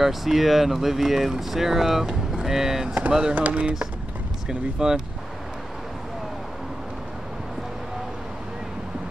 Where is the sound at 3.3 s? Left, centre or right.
Right.